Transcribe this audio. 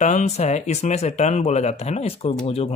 Turns है इसमें से टर्न बोला जाता है ना इसको, जो।